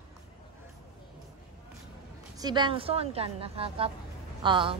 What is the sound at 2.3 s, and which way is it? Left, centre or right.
A woman's voice, centre.